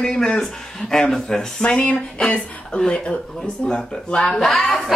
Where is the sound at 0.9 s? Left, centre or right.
Centre.